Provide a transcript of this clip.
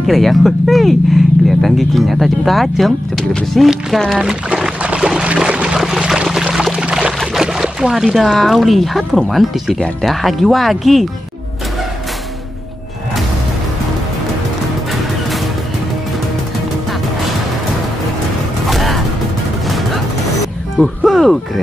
Kira ya, hehe, kelihatan giginya tajam-tajam. Coba kita bersihkan. Wadidaw, lihat teman-teman, di sini ada Huggy Wuggy. Keren.